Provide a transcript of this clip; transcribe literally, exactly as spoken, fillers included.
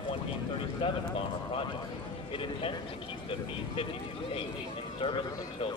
twenty thirty-seven bomber project. It intends to keep the B fifty-two H in service until